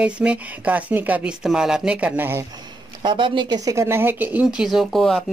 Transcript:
इसमें कासनी का भी इस्तेमाल आपने करना है। अब आपने कैसे करना है कि इन चीज़ों को आपने।